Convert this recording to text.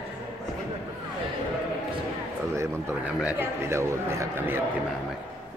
Azért mondtam, hogy nem lehet itt videózni, hát nem érti már meg.